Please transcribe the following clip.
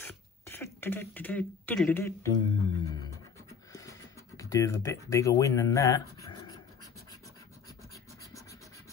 Could do with a bit bigger win than that.